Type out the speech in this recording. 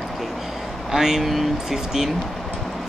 Okay. I'm 15.